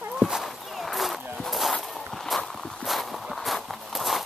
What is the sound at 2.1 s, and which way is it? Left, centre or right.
Walk, centre.